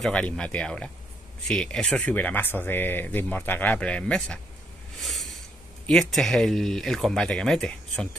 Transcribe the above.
Carismate ahora. Sí, eso si hubiera mazos de Immortal Grappler en mesa. Y este es el combate que mete. Son